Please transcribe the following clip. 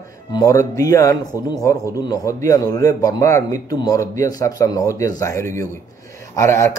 moredde yián hodún hoór hodún nohoór de yián oré Bormar armittú moredde yián saf saf nohoór de yián zahér ói giyói. Ar